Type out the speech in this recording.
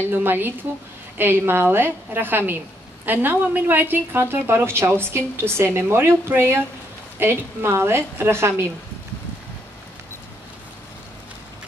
Молитву Эль Маале Рахамим. And now I'm inviting Cantor Baruch Chauskin to say memorial prayer El Maale Rachamim.